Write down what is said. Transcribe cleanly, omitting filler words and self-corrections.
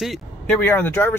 Seat. Here we are in the driver's